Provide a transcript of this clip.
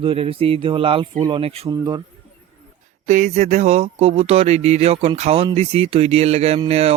ধরে রয়েছে। এই দেহ লাল ফুল অনেক সুন্দর। তো এই যে দেহ কবুতর, এডি এখন খাওয়ান দিছি, তো এডি এর লেগে এমনি।